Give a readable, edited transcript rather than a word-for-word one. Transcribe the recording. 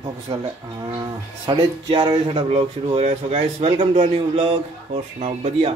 Focus कर ले। हाँ, 4:30 बजे साडा व्लॉग शुरू हो रहा है। So guys, welcome to our new vlog. और सुनाओ, बढ़िया?